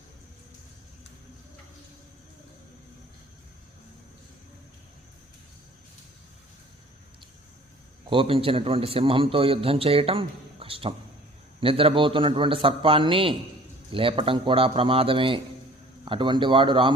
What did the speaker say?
కోపించినటువంటి సింహంతో యుద్ధం చేయటం కష్టం. నిద్రపోతున్నటువంటి సర్పాన్ని లేపటం కూడా ప్రమాదమే. అటువంటి వాడు.